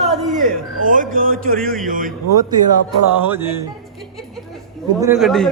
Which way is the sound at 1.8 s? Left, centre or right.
Right.